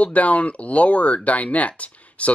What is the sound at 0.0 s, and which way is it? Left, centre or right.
Speech, left.